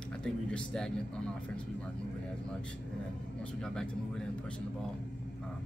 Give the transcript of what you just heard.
I think we were just stagnant on offense. We weren't moving as much. And then once we got back to moving and pushing the ball,